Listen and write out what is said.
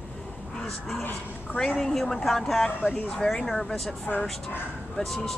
He's craving human contact, but he's very nervous at first. But she's